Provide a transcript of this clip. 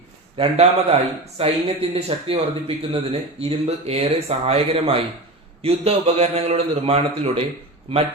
രണ്ടാമതായി, സൈന്യത്തിന്റെ ശക്തി വർദ്ധിപ്പിക്കുന്നതിന് ഇരുമ്പ് ഏറെ സഹായകരമായി. യുദ്ധ ഉപകരണങ്ങളുടെ നിർമ്മാണത്തിലൂടെ.